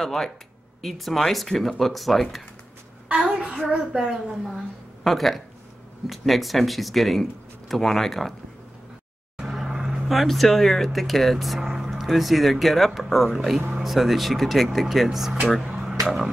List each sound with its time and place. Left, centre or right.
0.0 s speech: centre
3.2 s child singing: centre
3.9 s a woman's voice: centre
5.0 s speech: centre
9.4 s a sound: centre
10.0 s speech: centre
15.8 s a sound: centre